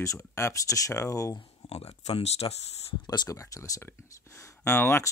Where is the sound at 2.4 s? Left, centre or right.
Left.